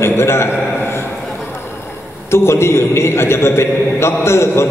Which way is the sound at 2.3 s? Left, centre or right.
Left.